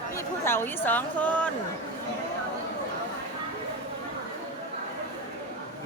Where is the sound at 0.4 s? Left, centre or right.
Centre.